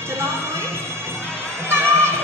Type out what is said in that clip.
ច្រឡំមួយ។